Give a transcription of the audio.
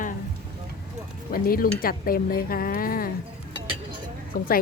วันนี้ลุงจัดเต็มเลยค่ะ สงสัย